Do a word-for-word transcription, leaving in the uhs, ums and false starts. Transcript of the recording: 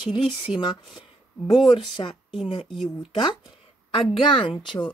Facilissima borsa in juta, aggancio.